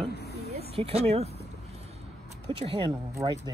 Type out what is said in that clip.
Yes. Can you come here? Put your hand right there.